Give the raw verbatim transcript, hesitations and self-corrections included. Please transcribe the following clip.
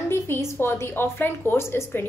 And the fees for the offline course is twenty.